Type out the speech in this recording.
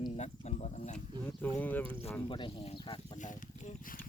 นะมันบ่อันนั้น มันสูงเลยมัน มันบ่ได้แห้งคักปานใด